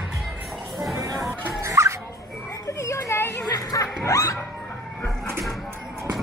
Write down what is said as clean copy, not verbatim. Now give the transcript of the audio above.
Look at your name.